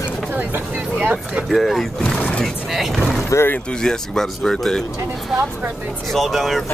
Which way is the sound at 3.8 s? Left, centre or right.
Centre.